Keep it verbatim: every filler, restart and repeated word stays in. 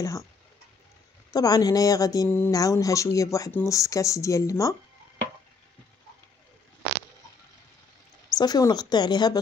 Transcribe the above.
طبعا هنايا غادي نعاونها شوية بواحد نص كاس ديال الماء صافي، ونغطي عليها.